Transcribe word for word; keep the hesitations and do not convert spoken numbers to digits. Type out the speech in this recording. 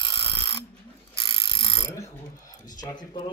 Добре, хубаво. Изчакай първо.